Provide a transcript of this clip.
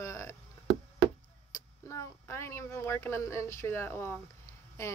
But no, I ain't even been working in the industry that long.